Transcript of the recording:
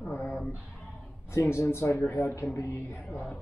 Things inside your head can be